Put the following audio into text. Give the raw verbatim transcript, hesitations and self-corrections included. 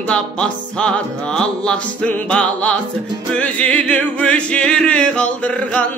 Басады Алаштың баласы, өз елі, өз жері қалдырған.